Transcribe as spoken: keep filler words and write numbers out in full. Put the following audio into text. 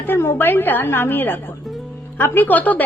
হাতের মোবাইলটা নামিয়ে রাখুন। আপনি কত।